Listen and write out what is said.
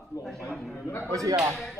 開始啦。